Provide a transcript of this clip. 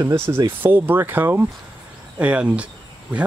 And this is a full brick home, and we have